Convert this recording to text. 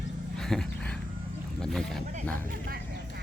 บรรยากาศหน้าเวที